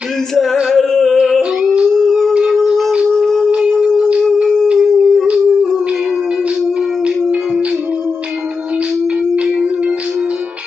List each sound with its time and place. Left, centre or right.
0.3 s music: centre
0.7 s a sound: centre
1.2 s humming: centre
2.0 s howl: centre
3.2 s a sound: centre
4.7 s humming: centre